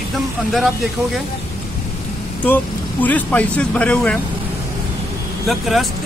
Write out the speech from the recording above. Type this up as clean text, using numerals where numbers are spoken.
एकदम अंदर आप देखोगे तो पूरे स्पाइसेस भरे हुए हैं। The crust.